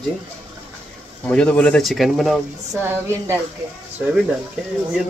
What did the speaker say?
जी मुझे तो बोले थे चिकन बनाओगी, सोयाबीन डाल के। सोयाबीन डाल के। मुझे।